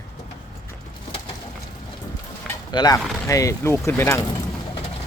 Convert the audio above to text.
เออลากให้ลูกขึ้นไปนั่ง